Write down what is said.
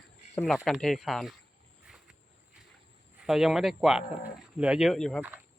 สำหรับการเทคาน เรายังไม่ได้กวาดครับเหลือเยอะอยู่ครับ